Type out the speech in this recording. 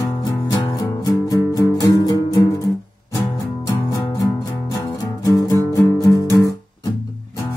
(no speech)